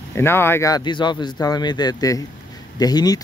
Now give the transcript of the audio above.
And now I got this officer telling me that he need